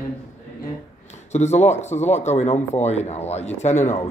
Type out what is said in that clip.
Yeah. So there's a lot going on for you now. Like you're 10-0.